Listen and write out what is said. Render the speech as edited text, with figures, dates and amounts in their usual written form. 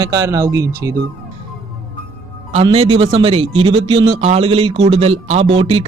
കാരനാവുകയും ചെയ്തു. അന്നേ ദിവസം വരെ 21 ആളുകളിൽ കൂടുതൽ ആ ബോട്ടിൽ.